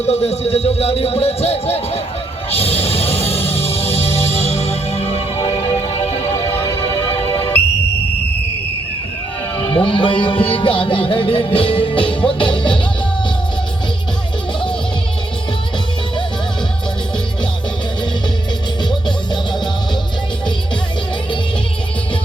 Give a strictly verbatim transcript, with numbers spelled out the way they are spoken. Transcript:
તો બેસી જજો, ગાડી ઉપડે છે. મુંબઈથી ગાડી હેડી રે ઓ દરિયા. મુંબઈથી ગાડી હેડી રે ઓ દરિયા.